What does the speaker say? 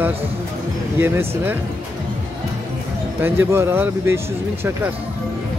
Yemesine. Bence bu aralar bir 500 bin çakar.